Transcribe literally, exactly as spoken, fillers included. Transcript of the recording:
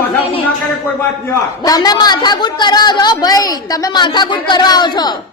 ના કરે કોઈ વાત નહીં. તમે માથાકૂટ કરવા આવો છો ભાઈ, તમે માથાકૂટ કરવા આવો છો.